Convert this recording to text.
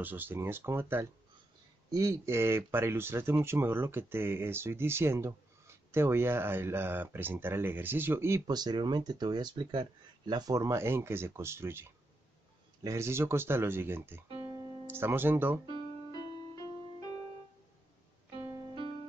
Sostenidos como tal. Y para ilustrarte mucho mejor lo que te estoy diciendo, te voy a presentar el ejercicio y posteriormente te voy a explicar la forma en que se construye. El ejercicio consta de lo siguiente. Estamos en Do.